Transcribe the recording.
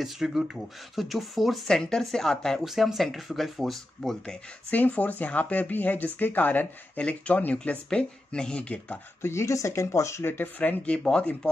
Distribute हो। तो जो फोर्स सेंटर से आता है उसे हम सेंट्रीफ्यूगल फोर्स बोलते हैं। सेम फोर्स यहाँ पे भी है जिसके कारण इलेक्ट्रॉन न्यूक्लियस पे नहीं गिरता। तो ये जो सेकंड पोस्टुलेट है फ्रेंड, ये बहुत इंपॉर्टेंट।